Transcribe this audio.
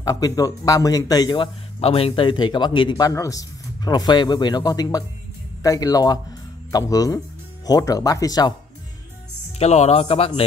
À, quên, 30 cm chứ các bác. 30 cm thì các bác nghe tiếng bass rất là phê, bởi vì nó có tiếng bass, cái loa cộng hưởng hỗ trợ bass phía sau. Cái loa đó các bác để.